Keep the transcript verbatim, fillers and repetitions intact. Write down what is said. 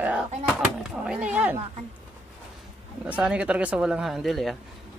Okay na. Okay, okay na yan. Hawakan. Nasanay ka talaga sa walang handle eh.